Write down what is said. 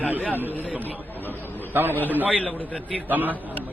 அது வந்து கோயில்ல கொடுக்குற தீர்த்தம்.